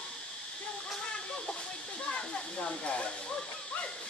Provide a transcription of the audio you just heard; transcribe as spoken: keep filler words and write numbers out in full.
Ngam kai.